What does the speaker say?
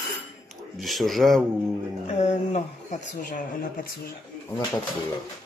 Du soja ou? Non, pas de soja, on n'a pas de soja. On n'a pas de soja.